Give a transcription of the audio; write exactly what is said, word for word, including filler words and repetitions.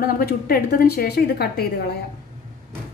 നമുക്ക് ചുട്ടെടുത്തതിന് ശേഷം ഇത് കട്ട് ചെയ്ത് കളയാം.